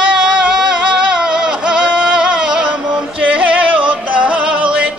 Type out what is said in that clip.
Момче оддалече.